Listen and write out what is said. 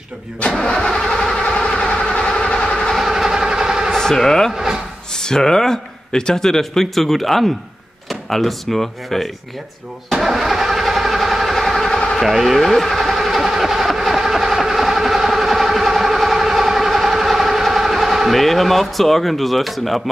Stabil. Sir? Sir? Ich dachte, der springt so gut an. Alles nur Fake. Ja, was ist denn jetzt los? Geil. Nee, hör mal auf zu orgeln, du säufst ihn ab.